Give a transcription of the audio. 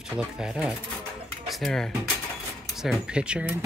To look that up. Is there a picture in